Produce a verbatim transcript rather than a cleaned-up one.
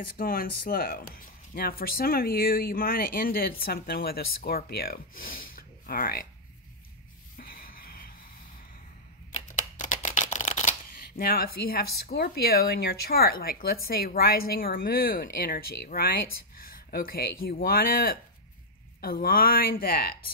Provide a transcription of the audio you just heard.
It's going slow. Now, for some of you, you might have ended something with a Scorpio. All right. Now, if you have Scorpio in your chart, like let's say rising or moon energy, right? Okay, you want to align that.